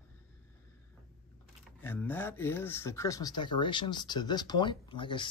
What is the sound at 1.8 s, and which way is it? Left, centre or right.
Speech, centre.